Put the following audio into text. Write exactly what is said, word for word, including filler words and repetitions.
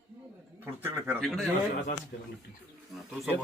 थोडं तिकडे फिरा. तो.